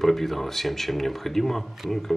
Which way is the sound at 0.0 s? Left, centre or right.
Centre.